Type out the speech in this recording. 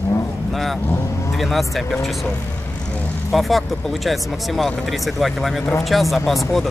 на 12 ампер-часов. По факту получается максималка 32 км в час, запас хода.